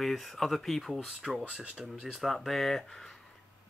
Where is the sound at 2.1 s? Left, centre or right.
Centre.